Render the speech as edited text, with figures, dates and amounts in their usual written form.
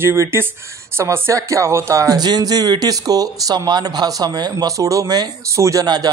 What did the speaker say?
जिंजीविटिस समस्या क्या होता है? जिंजीविटिस को सामान्य भाषा में मसूड़ों में सूजन आ जाना।